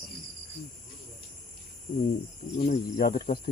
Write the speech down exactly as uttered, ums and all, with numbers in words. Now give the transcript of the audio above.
উম, মানে যাদের কাছ থেকে।